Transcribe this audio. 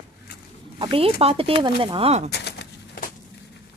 அப்படியே பார்த்துட்டே வந்தேனா.